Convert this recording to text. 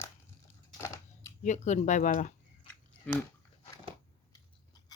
เยอะเกินไปป่ะ อืม